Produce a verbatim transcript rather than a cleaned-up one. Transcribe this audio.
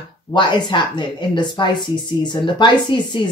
What is happening in the Pisces season? The Pisces season.